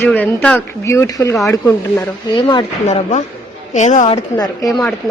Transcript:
చూడు ఎంత బ్యూటిఫుల్ గా ఆడుకుంటున్నారు. ఏం ఆడుతున్నారు అబ్బా, ఏదో ఆడుతున్నారు. ఏం ఆడుతున్నారు?